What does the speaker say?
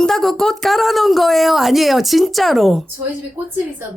온다고 꽃 깔아놓은 거예요? 아니에요? 진짜로. 저희 집에 꽃집 있잖아요.